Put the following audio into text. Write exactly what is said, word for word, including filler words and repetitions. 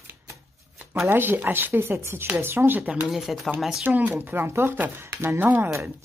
Voilà, j'ai achevé cette situation, j'ai terminé cette formation, bon, peu importe. Maintenant, euh,